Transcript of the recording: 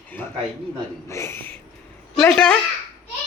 എന്നാ കഴിഞ്ഞ. ഇല്ലേട്ടാ.